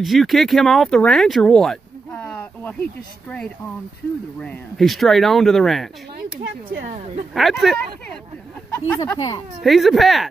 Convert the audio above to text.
Did you kick him off the ranch or what? Well, he just strayed onto the ranch. He strayed onto the ranch. You kept him. That's it. He's a pet. He's a pet.